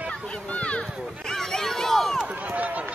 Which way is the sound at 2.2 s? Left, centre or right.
Right.